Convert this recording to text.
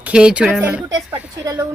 Okay, చూడండి. Telugu taste పట్టు చీరలు.